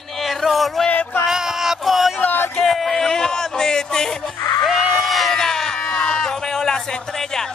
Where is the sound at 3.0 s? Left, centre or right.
Centre.